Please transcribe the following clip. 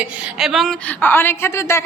এবং অনেক ক্ষেত্রে দেখা।